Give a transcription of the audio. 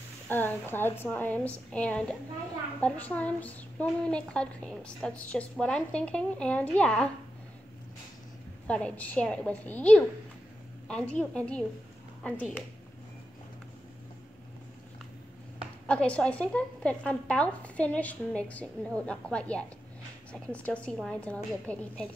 Cloud slimes and butter slimes normally make cloud creams. That's just what I'm thinking, and yeah. Thought I'd share it with you, and you, and you, and you. Okay, so I think I'm about finished mixing. No, not quite yet. So I can still see lines of all the pitty pitty.